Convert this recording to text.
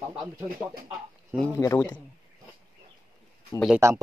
មានរួចទេនិយាយតាម។